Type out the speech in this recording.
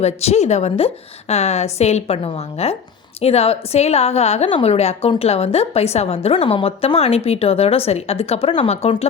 வச்சு இதை வந்து சேல் பண்ணுவாங்க. இதை சேல் ஆக ஆக நம்மளுடைய அக்கௌண்ட்டில் வந்து பைசா வந்துடும். நம்ம மொத்தமாக அனுப்பிட்டதோட சரி, அதுக்கப்புறம் நம்ம அக்கௌண்ட்டில்.